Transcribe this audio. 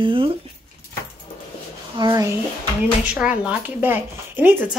All right, let me make sure I lock it back. It needs a